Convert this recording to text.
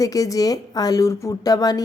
থেকে যে আলুর পুরটা বানিয়ে।